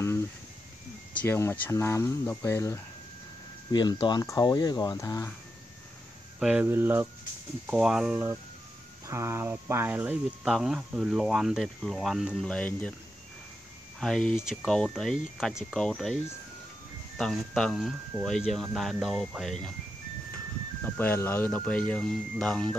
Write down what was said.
ជាងមួយឆ្នាំដល់ពេលវាមិនទាន់ខូចទេគ្រាន់ថាពេលវាលើកអង្គលលើកផាលប៉ែលអីវាតឹងវាលន់ទៀតលន់សំឡេងទៀតហើយចកោតអីកាច់ចកោតអីតឹងតឹងព្រោះអីយើងអត់ដែលដូរប្រេងដល់ពេលឥឡូវដល់ពេលយើងដឹង។